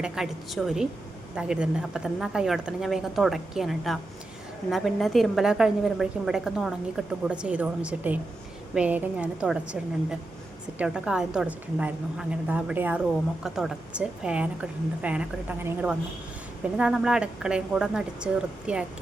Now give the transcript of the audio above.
ഇവിടെ അടിച്ചോരി ഇതാക്കിയിട്ടുണ്ട്. അപ്പം തന്നെ ആ കൈയോടെ തന്നെ ഞാൻ വേഗം തുടയ്ക്കുകയാണ് കേട്ടോ. എന്നാൽ പിന്നെ തിരുമ്പലൊക്കെ കഴിഞ്ഞ് വരുമ്പോഴേക്കും ഇവിടെയൊക്കെ ഒന്ന് ഉണങ്ങി കിട്ടും കൂടെ ചെയ്തോളും വെച്ചിട്ടേ വേഗം ഞാൻ തുടച്ചിടുന്നുണ്ട്. സിറ്റൗട്ടൊക്കെ ആദ്യം തുടച്ചിട്ടുണ്ടായിരുന്നു. അങ്ങനെ ദാ അവിടെ ആ റൂമൊക്കെ തുടച്ച് ഫാനൊക്കെ ഇട്ടിട്ടുണ്ട്. ഫാനൊക്കെ ഇട്ടിട്ട് അങ്ങനെ ഇങ്ങോട്ട് വന്നു. പിന്നെ ദാ നമ്മൾ അടുക്കളയും കൂടെ ഒന്ന് അടിച്ച് വൃത്തിയാക്കി.